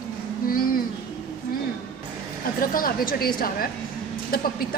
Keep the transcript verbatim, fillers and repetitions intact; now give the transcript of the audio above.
हम्म हम्म अदरक का काफ़ी अच्छा टेस्ट आ रहा है। द पपीता।